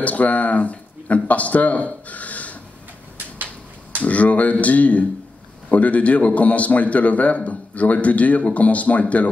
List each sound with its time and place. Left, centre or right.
0.0 s speech: left
4.0 s a man's voice: left